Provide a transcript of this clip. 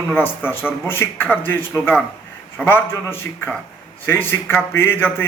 রাস্তা, সর্বশিক্ষার যে স্লোগান, সবার জন্য শিক্ষা, সেই শিক্ষা পেয়ে যাতে।